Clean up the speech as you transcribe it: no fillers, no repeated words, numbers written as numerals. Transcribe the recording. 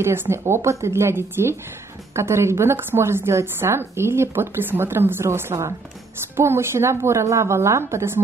Интересные опыты для детей, которые ребенок сможет сделать сам или под присмотром взрослого. С помощью набора лава-лампы ты